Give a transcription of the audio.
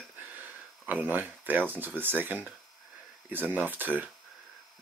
I don't know, thousands of a second is enough to